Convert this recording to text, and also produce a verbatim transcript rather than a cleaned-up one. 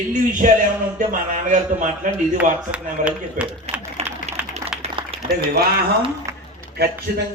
పెళ్లి విషయాలు ఏమైనా ఉంటే మా నాన్నగారితో మాట్లాడి, ఇది వాట్సాప్ నెంబర్ అని చెప్పాడు. అంటే వివాహం ఖచ్చితంగా.